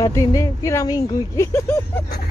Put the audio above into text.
Badine pirang minggu iki?